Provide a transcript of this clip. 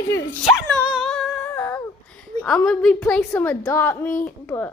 Channel. I'm gonna be playing some Adopt Me, but.